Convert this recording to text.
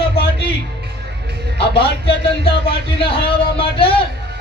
Party, આ ભારતીય જનતા પાર્ટીને હરાવવા માટે.